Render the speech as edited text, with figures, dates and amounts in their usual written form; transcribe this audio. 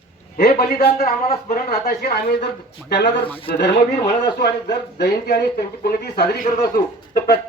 हे बलिदान जर आम्हाला स्मरण राहत असेल, आम्ही जर त्यांना जर धर्मवीर म्हणत असू आणि जर जयंती आणि त्यांची पुण्यतिथी साजरी करत असू, तर.